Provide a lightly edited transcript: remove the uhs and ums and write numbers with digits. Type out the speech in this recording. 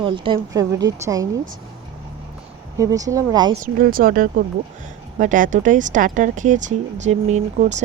All time favourite Chinese. ভেবেছিলাম rice noodles order করব, but এতটাই স্টার্টার খেয়েছি যে মেন কোর্সে।